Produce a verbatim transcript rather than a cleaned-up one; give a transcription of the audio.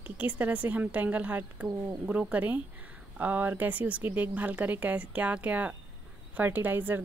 कि किस तरह से हम टैंगल हार्ट को ग्रो करें और कैसी उसकी देखभाल करें, क्या क्या फर्टिलाइज़र।